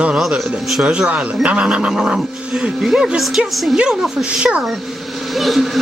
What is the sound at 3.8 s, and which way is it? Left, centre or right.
Speech, centre.